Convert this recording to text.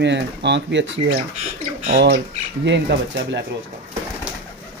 में है, आंख भी अच्छी है। और ये इनका बच्चा है ब्लैक रोज़ का।